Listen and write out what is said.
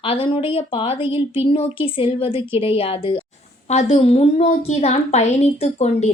அதனுடைய பாதையில் பின்னோக்கி செல்வது கிடையாது. அது முன்னோக்கி தான் பயணித்துக் கொண்டிருக்கும்.